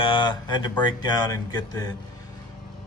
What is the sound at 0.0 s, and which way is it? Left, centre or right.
Speech, centre.